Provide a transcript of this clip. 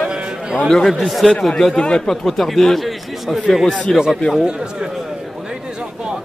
Alors, le Rêve 17 ne devrait pas trop tarder à faire aussi leur apéro. On a eu des enfants.